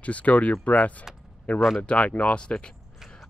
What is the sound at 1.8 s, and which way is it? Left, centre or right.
Speech, left.